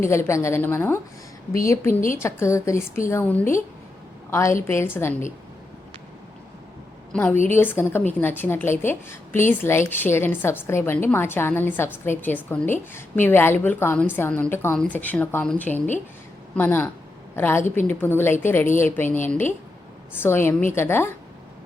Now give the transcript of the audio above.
కలిపాం కదండి మనం. బియ్య పిండి చక్కగా క్రిస్పీగా ఉండి ఆయిల్ పేల్చదండి. మా వీడియోస్ కనుక మీకు నచ్చినట్లయితే please like, share and subscribe అండి. మా ఛానల్ని సబ్స్క్రైబ్ చేసుకోండి. మీ వాల్యుబుల్ కామెంట్స్ ఏమైనా ఉంటే కామెంట్ సెక్షన్లో కామెంట్ చేయండి. మన రాగి పిండి పునుగులు అయితే రెడీ అయిపోయినాయండి. సో ఎమ్మీ కదా.